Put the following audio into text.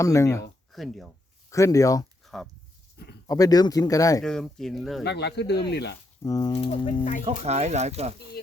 ำหนึ่งอะ ขึ้นเดียว คืนเดียว ครับ เอาไปดื่มกินก็ได้ เดิมกินเลย หลักๆคือดื่มนี่แหละ อืม เขาขายหลายป่ะ